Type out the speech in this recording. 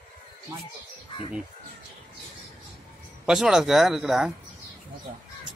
ம். பசு மாடா இருக்கா? இருக்குடா.